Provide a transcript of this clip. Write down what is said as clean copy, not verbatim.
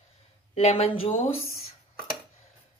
Lemon juice.